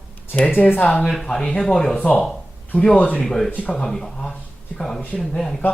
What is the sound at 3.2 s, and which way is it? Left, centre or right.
Speech, centre.